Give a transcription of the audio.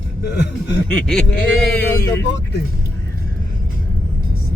Roundabout eh.